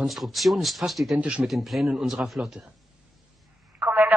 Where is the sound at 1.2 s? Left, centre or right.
Centre.